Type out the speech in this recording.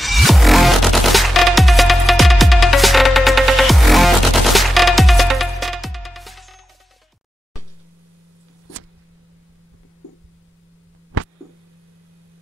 (no speech)